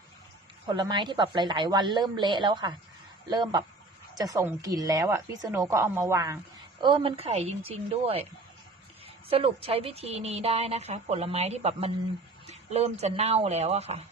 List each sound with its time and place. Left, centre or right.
0.7 s a woman's voice: centre
9.3 s a woman's voice: right